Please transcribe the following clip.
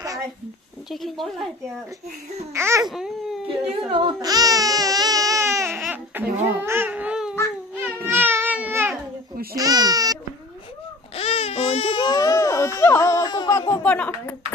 Con nó.